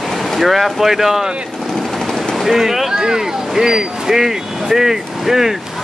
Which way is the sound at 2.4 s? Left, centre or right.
Centre.